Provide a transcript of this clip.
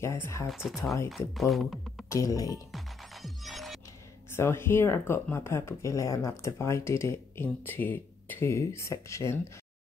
Guys how to tie the bow gele. So here I've got my purple gele and I've divided it into two sections.